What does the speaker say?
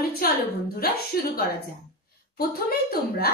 চলো বন্ধুরা, শুরু করা যাক। প্রথমেই তোমরা